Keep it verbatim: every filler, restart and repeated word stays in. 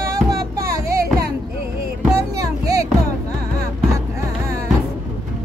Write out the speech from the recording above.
Agua para adelante, por mí aunque corra para atrás.